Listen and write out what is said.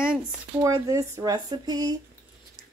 For this recipe.